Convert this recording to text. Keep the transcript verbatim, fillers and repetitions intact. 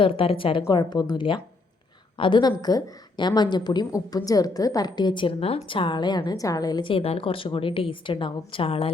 ചേർത്തരച്ചാലും കുഴപ്പമൊന്നുമില്ല. അത് നമുക്ക് ഞാൻ മഞ്ഞൾപ്പൊടിയും ഉപ്പും ചേർത്ത് പുരട്ടി വെച്ചിരുന്ന ചാളയാണ്. ചാളയിൽ ചെയ്താൽ കുറച്ചും കൂടി ടേസ്റ്റ് ഉണ്ടാവും ചാള.